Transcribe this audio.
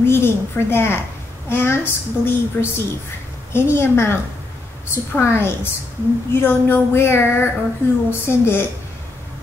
Reading for that. Ask, believe, receive. Any amount. Surprise. You don't know where or who will send it.